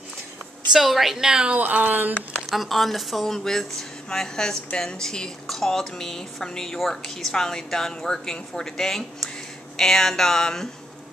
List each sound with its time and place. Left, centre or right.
0.7 s a woman's voice: centre
1.5 s speech: right
2.5 s a woman's voice: centre